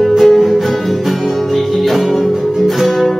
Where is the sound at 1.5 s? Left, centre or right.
Centre.